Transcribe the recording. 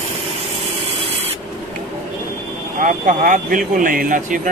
आपका हाथ बिल्कुल नहीं हिलना चाहिए।